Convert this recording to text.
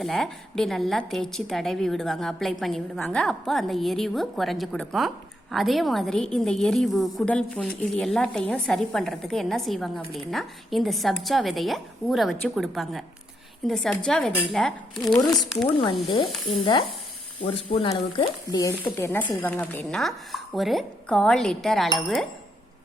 இப்படி நல்லா தேய்ச்சி தடவி விடுவாங்க, அப்ளை பண்ணி விடுவாங்க. அப்போ அந்த எரிவு குறைஞ்சி கொடுக்கும். அதே மாதிரி இந்த எரிவு, குடல் புண் இது எல்லாத்தையும் சரி பண்ணுறதுக்கு என்ன செய்வாங்க அப்படின்னா இந்த சப்ஜா விதையை ஊற வச்சு கொடுப்பாங்க. இந்த சப்ஜா விதையில் ஒரு ஸ்பூன் வந்து இந்த ஒரு ஸ்பூன் அளவுக்கு இப்படி எடுத்துட்டு என்ன செய்வாங்க அப்படின்னா ஒரு 1/4 லிட்டர் அளவு.